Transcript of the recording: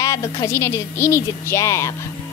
Because he needs a jab.